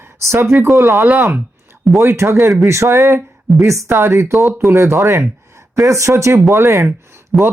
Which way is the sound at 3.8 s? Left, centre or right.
Right.